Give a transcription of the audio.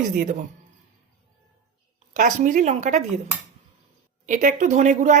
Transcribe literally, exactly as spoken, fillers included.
দিয়ে দেবো, কাশ্মীরি লঙ্কাটা দিয়ে দেবো। এটা একটু ধনে গুঁড়ো।